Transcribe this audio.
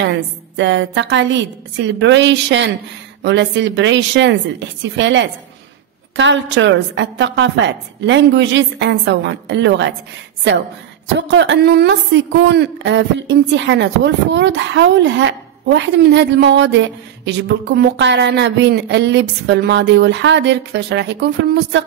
تقاليد، celebration ولا celebrations الاحتفالات، cultures الثقافات، languages and so on اللغات. So توقعوا أن النص يكون في الامتحانات والفروض حول واحد من هذه المواضيع. يجيب لكم مقارنة بين اللبس في الماضي والحاضر، كيفاش راح يكون في المستقبل.